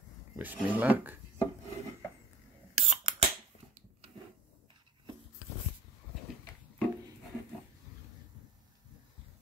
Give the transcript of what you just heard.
Wish me luck.